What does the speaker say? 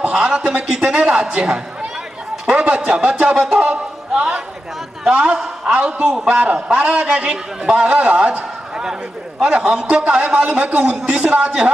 भारत में कितने राज्य हैं? ओ बच्चा, बच्चा बताओ। 10 और 2 12, 12 राजा जी। 12 राज्य? अरे हमको काहे मालूम है कि 29 राज्य है।